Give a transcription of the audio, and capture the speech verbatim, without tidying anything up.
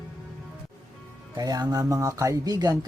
Kaya nga mga kaibigan,